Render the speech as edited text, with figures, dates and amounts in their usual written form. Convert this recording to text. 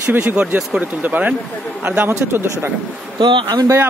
বেশি গর্জিয়াস করে তুলতে পারেন। আর দাম হচ্ছে 1400 টাকা। তো আমিন ভাই।